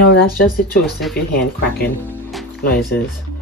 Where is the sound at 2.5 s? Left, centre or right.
Left.